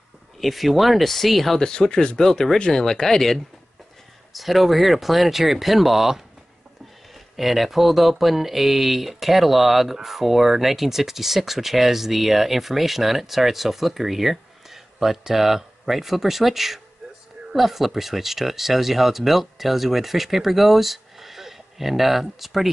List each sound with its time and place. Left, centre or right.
0.4 s speech: centre
1.6 s speech: centre
7.3 s speech: centre